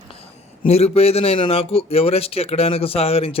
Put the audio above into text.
నిరుపేదనైన నాకు ఎవరెస్ట్ ఎక్కడానికి సహకరించిన.